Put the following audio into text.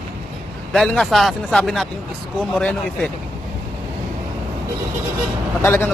Dahil nga sa sinasabi nating Isko Moreno effect, na talagang